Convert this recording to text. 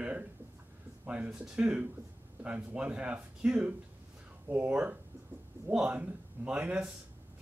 Minus 2 times 1/2 cubed, or 1 minus